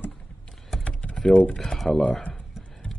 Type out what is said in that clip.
Fill color.